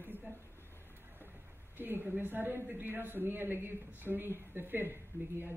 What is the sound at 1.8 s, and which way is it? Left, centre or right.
Speech, right.